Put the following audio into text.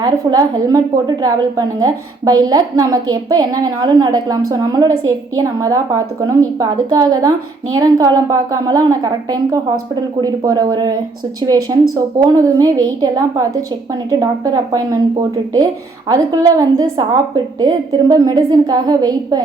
கேர்ஃபுல்லாக ஹெல்மெட் போட்டு ட்ராவல் பண்ணுங்கள். பை லக் நமக்கு எப்போ என்ன வேணாலும் நடக்கலாம். ஸோ நம்மளோட சேஃப்டியை நம்ம தான் பார்த்துக்கணும். இப்போ அதுக்காக தான் நேரம் காலம் பார்க்காமலாம் அவனை கரெக்ட் டைமுக்கு ஹாஸ்பிட்டல் கூட்டிகிட்டு போகிற ஒரு சுச்சுவேஷன். ஸோ போனதுமே வெயிட் எல்லாம் பார்த்து செக் பண்ணிவிட்டு டாக்டர் அப்பாயின்மெண்ட் போட்டுட்டு அதுக்குள்ளே வந்து சாப்பிட்டு திரும்ப மெடிசனுக்காக வெயிட்.